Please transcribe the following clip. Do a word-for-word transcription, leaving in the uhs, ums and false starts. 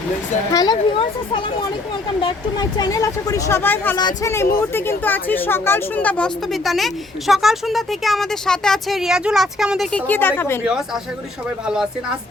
Hello viewers, আসসালামু আলাইকুম, welcome back to my channel. আশা করি সবাই ভালো আছেন। এই মুহূর্তে কিন্তু আছি সকাল সন্ধ্যা বস্ত্রবিতানে। সকাল সন্ধ্যা থেকে আমাদের সাথে আছে রিয়াজুল। আজকে আমাদেরকে কি দেখাবেন? ভিউয়ার্স, আশা করি সবাই ভালো আছেন। আজকে।